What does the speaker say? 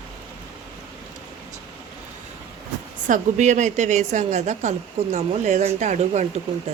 సగ్గుబియ్యం అయితే వేసాం కదా, కలుపుకుందాము, లేదంటే అడుగు అంటుకుంటుంది.